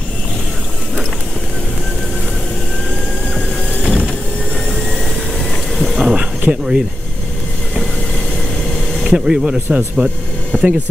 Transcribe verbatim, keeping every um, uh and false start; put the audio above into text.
Oh, I can't read. Can't read what it says, but I think it's